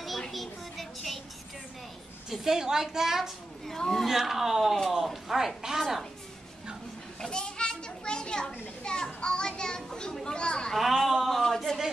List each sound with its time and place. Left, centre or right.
0.3 s a sound: centre
2.4 s a woman's voice: centre
3.6 s a woman's voice: centre
4.0 s speech: centre
7.2 s children playing: left
10.8 s a sound: centre